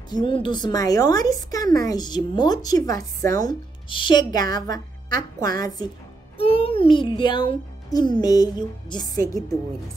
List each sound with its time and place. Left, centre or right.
0.1 s a child's voice: centre